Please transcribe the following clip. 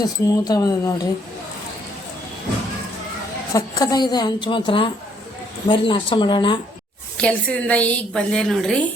ಸ್ಮೂತಾಗಿ ಬಂದದ ನೋಡ್ರಿ. ಸಖತ್ತಾಗಿದೆ ಹಂಚು ಮಾತ್ರ. ಬರ್ರಿ, ನಾಷ್ಟ ಮಾಡೋಣ. ಕೆಲಸದಿಂದ ಈಗ ಬಂದೆ ನೋಡ್ರಿ.